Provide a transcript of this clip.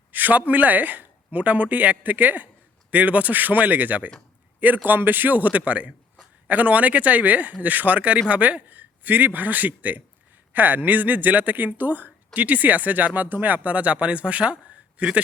সব মিলায়ে মোটামুটি 1 থেকে 1.5 বছর সময় লেগে যাবে, এর কম বেশিও হতে পারে। এখন অনেকে চাইবে যে সরকারিভাবে ফ্রি ভাষা শিখতে। হ্যাঁ, নিজ নিজ জেলাতে কিন্তু টিটিসি আছে, যার মাধ্যমে আপনারা জাপানিজ ভাষা ফ্রিতে।